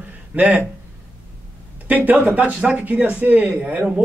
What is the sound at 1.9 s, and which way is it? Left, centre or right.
Speech, right.